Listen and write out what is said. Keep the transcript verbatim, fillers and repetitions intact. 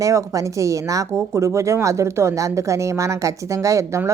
ఒక పని చెయ్యి. నాకు కుడిభుజం అదురుతోంది. అందుకని మనం ఖచ్చితంగా యుద్ధంలో.